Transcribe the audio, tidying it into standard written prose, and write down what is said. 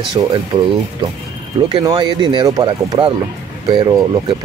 El producto. Lo que no hay es dinero para comprarlo, pero los que